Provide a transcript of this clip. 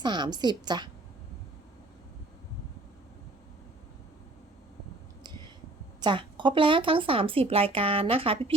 30จ้ะ จ้ะครบแล้วทั้ง 30 รายการนะคะพี่